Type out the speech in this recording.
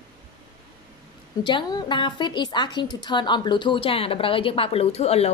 អញ្ចឹង David is asking to turn on Bluetooth ចាតម្រូវឲ្យយើងបើក Bluetooth. Allow.